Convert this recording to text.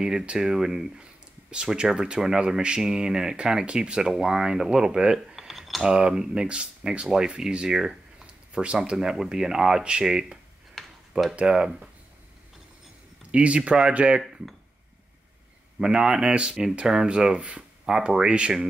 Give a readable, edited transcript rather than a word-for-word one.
Needed to, and switch over to another machine, and it kind of keeps it aligned a little bit. Makes life easier for something that would be an odd shape. But easy project, monotonous in terms of operation.